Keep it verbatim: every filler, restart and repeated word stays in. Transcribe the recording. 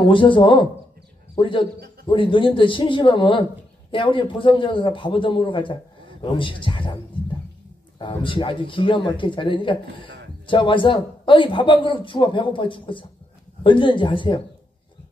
오셔서 우리 저 우리 누님들 심심하면 야 우리 보성전사 밥 얻어 먹으러 가자. 음식 잘합니다. 아, 음식 아주 기가 막히게 잘하니까 자 와서 어이 밥 한 그릇 주워 배고파 죽겠어. 언제든지 하세요.